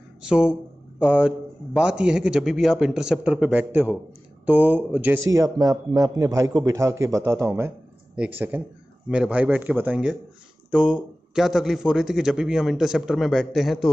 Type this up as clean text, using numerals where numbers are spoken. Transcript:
सो बात यह है कि जब भी आप इंटरसेप्टर पे बैठते हो तो जैसे ही आप मैं अपने भाई को बिठा के बताता हूँ, मैं एक सेकेंड, मेरे भाई बैठ के बताएंगे। तो क्या तकलीफ़ हो रही थी कि जब भी हम इंटरसेप्टर में बैठते हैं तो।